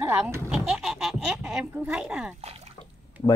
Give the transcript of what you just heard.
Nó làm em cứ thấy đó.